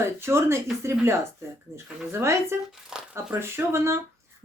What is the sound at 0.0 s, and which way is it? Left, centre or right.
Speech, right.